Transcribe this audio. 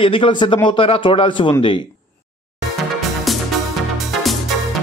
ఎన్నికలకు సిద్ధమవుతారా చూడాల్సి ఉంది.